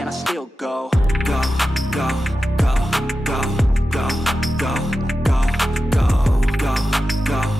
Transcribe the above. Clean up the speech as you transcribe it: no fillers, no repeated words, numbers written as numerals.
And I still go, go, go, go, go, go, go, go, go, go, go.